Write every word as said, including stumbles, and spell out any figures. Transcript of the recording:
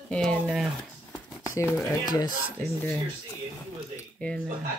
And uh, she will adjust in the in uh,